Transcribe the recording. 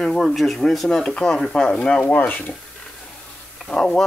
At work just rinsing out the coffee pot and not washing it. I